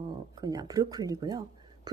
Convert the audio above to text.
그냥 브로콜리고요.